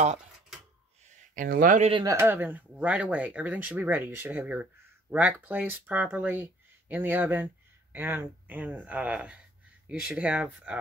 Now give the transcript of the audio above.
And load it in the oven right away. Everything should be ready. You should have your rack placed properly in the oven, and you should have